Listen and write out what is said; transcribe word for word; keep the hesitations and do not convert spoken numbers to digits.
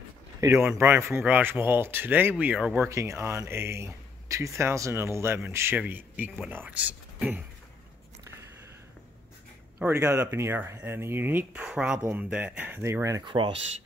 How you doing? Brian from Garage Mahal. Today we are working on a two thousand eleven Chevy Equinox. I already got it up in the air, and a unique problem that they ran across.